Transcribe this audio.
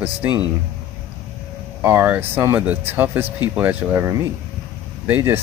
Esteem are some of the toughest people that you'll ever meet. They just